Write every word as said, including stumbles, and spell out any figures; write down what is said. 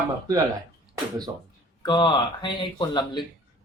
มาเพื่ออะไรจุดประสงค์ ก็ให้ให้คนรำลึก